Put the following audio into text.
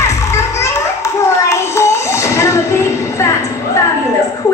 I look gorgeous. And I'm a big, fat, fabulous.